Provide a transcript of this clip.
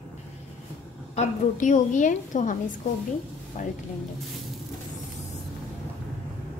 अब रोटी हो गई है तो हम इसको भी पलट लेंगे।